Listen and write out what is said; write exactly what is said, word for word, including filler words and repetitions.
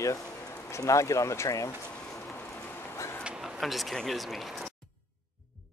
To not get on the tram. I'm just kidding, it was me.